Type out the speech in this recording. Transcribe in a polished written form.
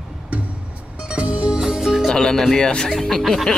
Taula na liar.